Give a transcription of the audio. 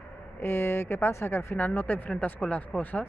¿Qué pasa? Que al final no te enfrentas con las cosas.